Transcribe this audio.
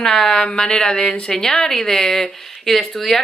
Una manera de enseñar y de estudiar.